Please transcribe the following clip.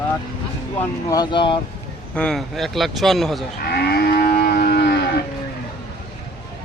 54,000। হ্যাঁ, 1,54,000।